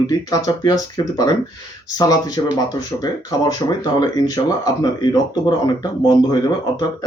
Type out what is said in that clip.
কাঁচা পেঁয়াজ খেতে পারেন সালাদ হিসেবে ভাতের সাথে খাবার সময়, তাহলে ইনশাল্লাহ আপনার এই রক্ত পড়া অনেকটা বন্ধ হয়ে যাবে, অর্থাৎ।